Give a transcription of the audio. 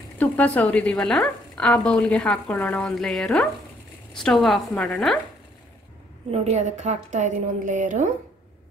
ತುಪ್ಪ ಸವರಿದೀವಲ್ಲ, ಆ ಬೌಲ್ಗೆ ಹಾಕ್ಕೊಳ್ಳೋಣ ಒಂದು layer. Stove off ಮಾಡೋಣ. ನೋಡಿ, ಅದಕ್ಕೆ ಹಾಕ್ತಾ ಇದ್ದೀನಿ ಒಂದು ಲೇಯರು.